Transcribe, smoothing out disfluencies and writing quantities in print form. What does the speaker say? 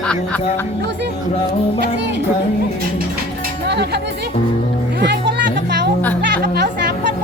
ดูสิ FC มาดูสิ ใครคนลากกระเป๋าลากกระเป๋าสามคน